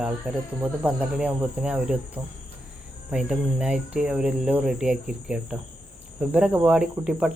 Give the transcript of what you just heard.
ആൾക്കാരെത്തുമ്പോൾ 12 മണിയാകുമ്പോഴത്തേന് അവരെത്തും. അപ്പം അതിന്റെ മുന്നായിട്ട് അവരെല്ലാം റെഡിയാക്കിയിരിക്കുക കേട്ടോ. ഇവരൊക്കെ പാടി കുട്ടിപ്പട്ട.